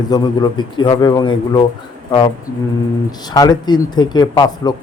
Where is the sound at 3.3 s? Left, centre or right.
Centre.